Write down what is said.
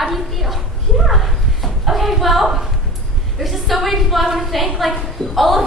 How do you feel? Yeah. Okay, well, there's just so many people I want to thank, like all of